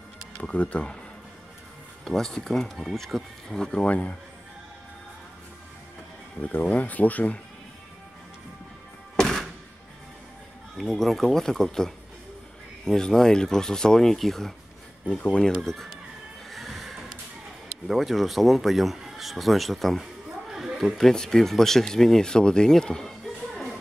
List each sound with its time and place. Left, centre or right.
0.4 s speech: left
2.0 s speech: centre
3.8 s speech: left
6.4 s speech: left
9.1 s music: centre
10.8 s speech: centre
15.0 s speech: centre
16.4 s a sound: centre
17.8 s speech: centre